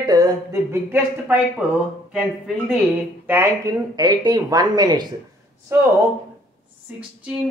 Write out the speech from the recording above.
The biggest pipe can fill the tank in 81 minutes. So 16.